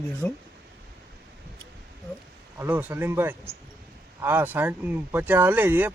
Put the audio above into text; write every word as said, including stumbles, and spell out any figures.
દેશું. હલો સલીમભાઈ, હા, સાઠ પચાસ હાલે છે.